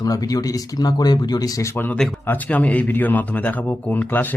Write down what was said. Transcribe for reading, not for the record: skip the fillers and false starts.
তোমরা ভিডিওটি স্কিপ না করে ভিডিওটি শেষ পর্যন্ত দেখবে। আজকে আমি এই ভিডিওর মাধ্যমে দেখাবো কোন ক্লাসে।